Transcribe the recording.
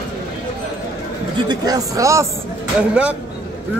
Dédicace خاص هنا.